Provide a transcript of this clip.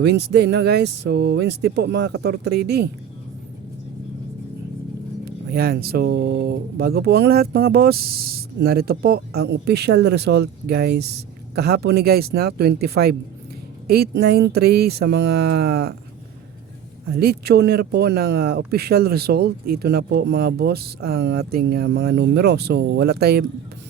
Wednesday na, guys. So Wednesday po, mga Kator 3D. Ayan, so bago po ang lahat, mga boss, narito po ang official result, guys. Kahapon ni guys na 25 893 sa mga lead tuner po ng official result. Ito na po, mga boss, ang ating mga numero. So wala tayo.